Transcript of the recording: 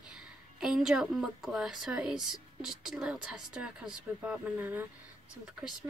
Angel Mugler. So it's just a little tester because we bought my nana some for Christmas.